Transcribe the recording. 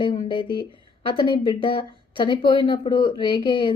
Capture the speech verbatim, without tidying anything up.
ఉండేది. అతని బిడ్డ చనిపోయినప్పుడు రేగే.